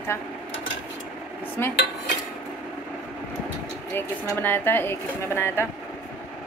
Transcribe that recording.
था इसमें, एक इसमें बनाया था, एक इसमें बनाया था।